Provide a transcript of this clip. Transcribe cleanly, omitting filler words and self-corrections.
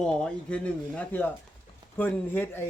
อีกเทื่อหนึ่งนะ เทื่อเพิ่นเฮ็ดไอ้